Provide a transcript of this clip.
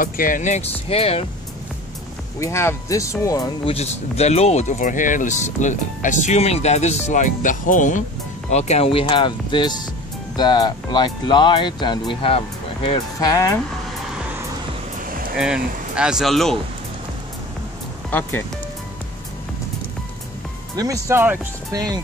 Okay, next here we have this one, which is the load over here, assuming that this is like the home. Okay, and we have this, the like light, and we have here fan and as a load. Okay, let me start explaining.